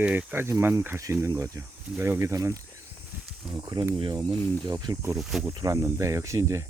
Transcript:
까지만 갈 수 있는 거죠. 그러니까 여기서는 그런 위험은 이제 없을 거로 보고 들어왔는데, 역시 이제.